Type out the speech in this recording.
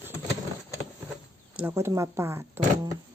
เราก็จะมาปาดตรง